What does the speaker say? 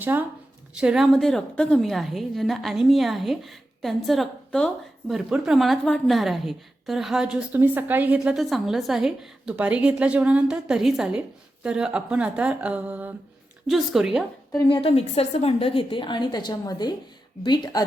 ज्यांच्या शरीरामध्ये रक्त कमी आहे, ज्यांना ॲनिमिया आहे, त्यांचं रक्त भरपूर प्रमाणात वाढणार आहे. तर हा ज्यूस तुम्ही सकाळी घेतला तर चांगलंच आहे, दुपारी घेतला जेवणानंतर तरी चालेल. तर आपण आता ज्यूस करूया. तर मी आता मिक्सरचं भांडं घेते आणि त्याच्यामध्ये बीट.